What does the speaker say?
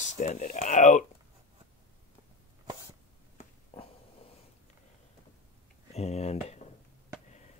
Extend it out. And